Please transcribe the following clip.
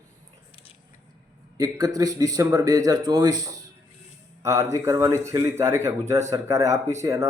31 December 2024 આ અરજી કરવાની છેલ્લી તારીખ ગુજરાત સરકારે આપી છે. એના.